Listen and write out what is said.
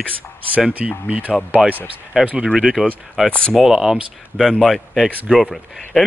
Centimeter biceps. Absolutely ridiculous. I had smaller arms than my ex-girlfriend.